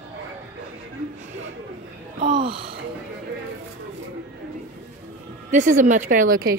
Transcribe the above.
Oh. This is a much better location.